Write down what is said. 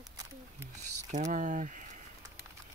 Scammer.